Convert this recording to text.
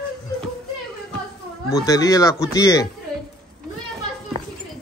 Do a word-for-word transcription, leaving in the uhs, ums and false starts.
Butelie la cutie. Nu e baston ce crezi.